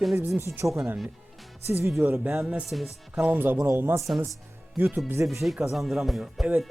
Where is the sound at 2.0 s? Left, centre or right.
Right.